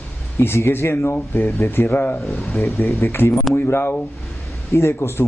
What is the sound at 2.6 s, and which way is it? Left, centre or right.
Speech, left.